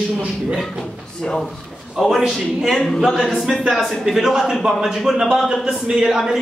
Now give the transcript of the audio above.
شو المشكلة؟ احكوا. Cout. أول شيء in باقي قسمتها على 6. في لغة البرمجة قلنا باقي القسمة هي العملية.